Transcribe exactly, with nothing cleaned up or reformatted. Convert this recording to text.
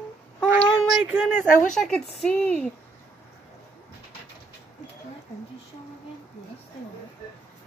Oh my goodness, I wish I could see. Can I show again? Yes, they are.